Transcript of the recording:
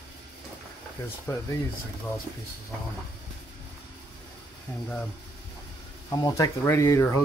Just put these exhaust pieces on. And I'm gonna take the radiator hose.